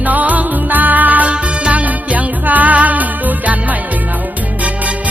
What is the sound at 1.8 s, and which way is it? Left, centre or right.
Music, right.